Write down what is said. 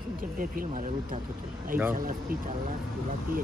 Suntem pe filmare, uitați-te. Aici, la spital, la.